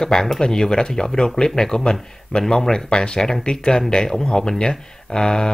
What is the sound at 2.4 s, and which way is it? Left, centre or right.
Speech, centre.